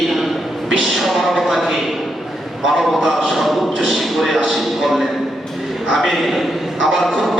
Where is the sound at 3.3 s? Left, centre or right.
Centre.